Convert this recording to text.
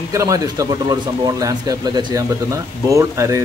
ഭയങ്കരമായിട്ട് ഇഷ്ടപ്പെട്ടുള്ള ഒരു സംഭവമാണ് ലാൻഡ്സ്കേപ്പിലൊക്കെ ചെയ്യാൻ പറ്റുന്ന ബോൾ.